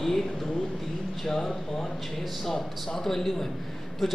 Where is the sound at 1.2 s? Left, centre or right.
Centre.